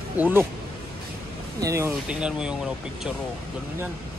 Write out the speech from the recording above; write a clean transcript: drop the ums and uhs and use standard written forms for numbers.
Ulo. Yan yung, tingnan mo yung ano, picture oh. Ganun yan.